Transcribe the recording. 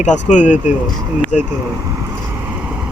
কাজ করে যেতে হবে, যাইতে হবে।